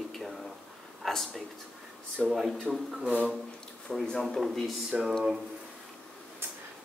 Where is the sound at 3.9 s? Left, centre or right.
Centre.